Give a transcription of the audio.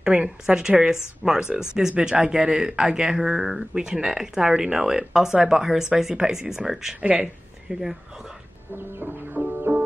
I mean, Sagittarius Marses. This bitch, I get it. I get her. We connect. I already know it. Also, I bought her Spicy Pisces merch. Okay, here you go. Oh God.